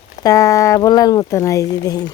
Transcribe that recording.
তা বলার মতো না। এই যে দেখেন।